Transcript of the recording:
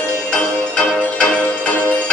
(no speech)